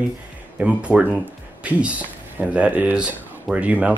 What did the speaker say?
Important piece, and that is, where do you mount